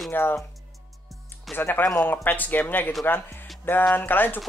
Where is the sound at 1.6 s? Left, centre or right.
Left.